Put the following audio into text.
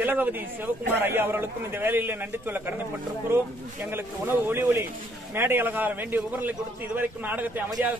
திலகவதி சிவகுமார் ஐயா அவர்களுக்கும் இந்த வேலையிலே நன்றி சொல்ல கடமைப்பட்டிருக்கிறோம். எங்களுக்கு உணவு ஒளி ஒளி மேடை அலங்காரம் வேண்டிய உபகரணங்களை கொடுத்து இதுவரைக்கும் நாடகத்தை அமைதியாக.